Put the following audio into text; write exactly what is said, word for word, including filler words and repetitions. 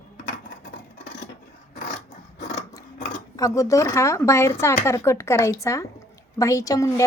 अगोदर हा बाहेरचा आकार कट करायचा. बाहीच्या मुंड्या.